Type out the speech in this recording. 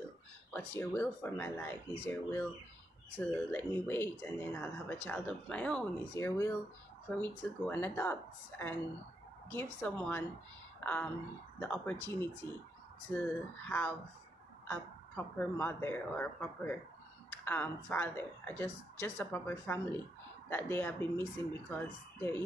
What's your will for my life? Is your will to let me wait and then I'll have a child of my own? Is your will for me to go and adopt and give someone the opportunity to have a proper mother or a proper father, just a proper family that they have been missing because there